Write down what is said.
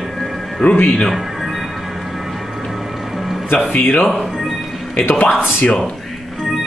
Rubino, Zaffiro e Topazio.